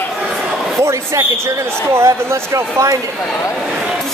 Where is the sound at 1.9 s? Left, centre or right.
Right.